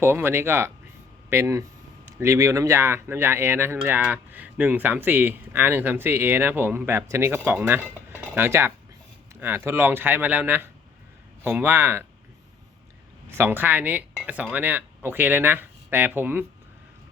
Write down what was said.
ผมวันนี้ก็ เป็น รีวิวน้ำยาแอร์นะ น้ำยา 134 R134A นะผมแบบชนิดกระป๋องนะ หลังจาก ทดลองใช้มาแล้วนะ ผมว่า สองค่ายนี้สองอันเนี้ยโอเคเลยนะ แต่ผม